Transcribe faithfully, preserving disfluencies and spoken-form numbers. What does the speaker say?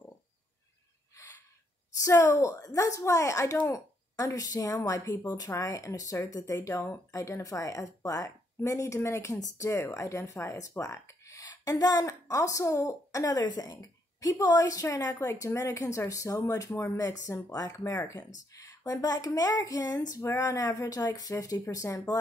So that's why I don't understand why people try and assert that they don't identify as black. Many Dominicans do identify as black. And then also another thing, people always try and act like Dominicans are so much more mixed than black Americans. When black Americans, we're on average like fifty percent black.